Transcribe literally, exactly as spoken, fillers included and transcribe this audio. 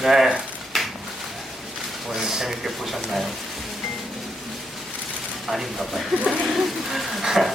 네. 오늘 재밌게 보셨나요? 아닌가 봐요.